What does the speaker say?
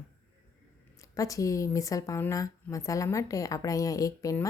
પછી મિસલ પાવના મસાલા માટે આપણે અહીંયા એક પેનમાં.